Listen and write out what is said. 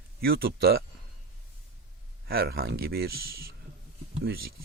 YouTube'da herhangi bir müzik.